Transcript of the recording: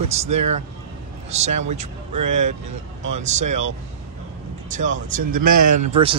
Puts their sandwich bread on sale. You can tell it's in demand versus.